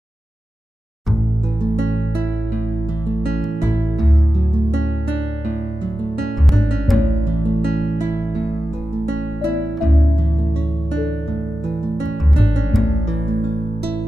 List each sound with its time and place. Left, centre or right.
6.5 s music: centre